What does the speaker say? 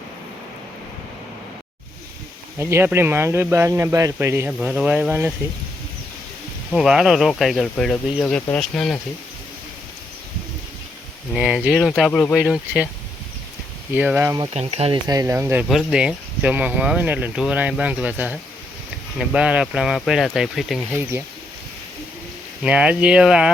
હજી આપણી માંડવી બહાર ને બહાર પડી છે, ભરવા આવ્યા નથી. હું વાળો રોકાઈ ગયો પડ્યો, બીજો કંઈ પ્રશ્ન નથી. ને જીરું તો આપણું પડ્યું જ છે. એ હવે આ મકાન ખાલી થાય એટલે અંદર ભરી દે. ચોમાસું આવે ને એટલે ઢોર અહીં બાંધવા થાય. ને બહાર આપણામાં પડ્યા હતા એ ફિટિંગ થઈ ગયા. ને આજે હવે.